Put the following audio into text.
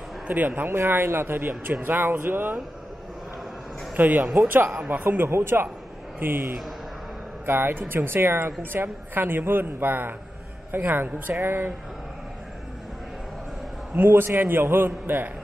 Thời điểm tháng 12 là thời điểm chuyển giao giữa thời điểm hỗ trợ và không được hỗ trợ, thì cái thị trường xe cũng sẽ khan hiếm hơn và khách hàng cũng sẽ mua xe nhiều hơn để.